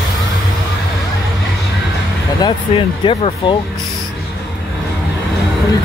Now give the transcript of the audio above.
And that's the Endeavour, folks. Pretty